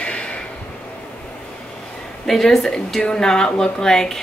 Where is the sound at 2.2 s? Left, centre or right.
Centre.